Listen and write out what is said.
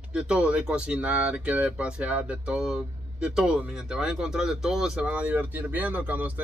De todo, de cocinar, que de pasear, de todo, mi gente. Van a encontrar de todo, se van a divertir viendo cuando estén.